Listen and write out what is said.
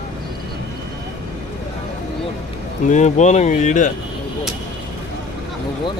నేను పోను ఈడే. నువ్వు.